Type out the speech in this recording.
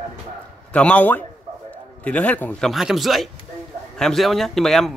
Cà Mau ấy thì nó hết khoảng tầm 250, 250 nhá. Nhưng mà em.